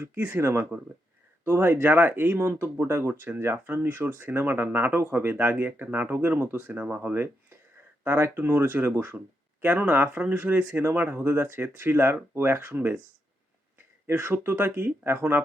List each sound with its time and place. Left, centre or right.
0.0 s speech: right
3.1 s speech: right
6.7 s speech: right
14.1 s speech: right